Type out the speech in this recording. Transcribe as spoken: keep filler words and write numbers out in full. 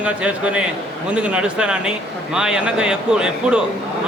చేసుకుని ముందుకు నడుస్తానని, మా వెనక ఎక్కువ ఎప్పుడు.